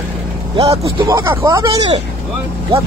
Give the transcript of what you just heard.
Já acostumou com a cobra ali? Já.